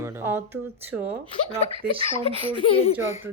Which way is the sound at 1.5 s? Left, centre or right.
Right.